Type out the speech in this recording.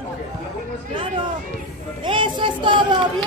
Claro. Eso es todo. Bien.